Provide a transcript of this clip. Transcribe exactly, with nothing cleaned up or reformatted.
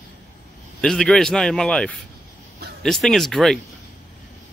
This is the greatest night of my life. This thing is great.